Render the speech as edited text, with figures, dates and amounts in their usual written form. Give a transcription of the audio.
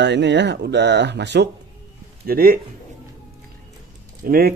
Ini ya udah masuk. Jadi ini.